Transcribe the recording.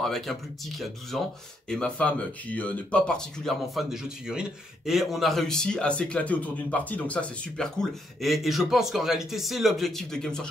Avec un plus petit qui a 12 ans et ma femme qui n'est pas particulièrement fan des jeux de figurines, et on a réussi à s'éclater autour d'une partie, donc ça c'est super cool, et je pense qu'en réalité c'est l'objectif de Games Workshop.